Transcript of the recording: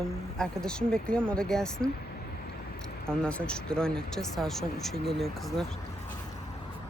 Arkadaşım bekliyorum, o da gelsin. Ondan sonra çocukları oynatacağız. Saat şu an 3'e geliyor kızlar.